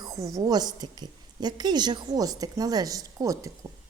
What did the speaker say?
Хвостики. Який же хвостик належить котику?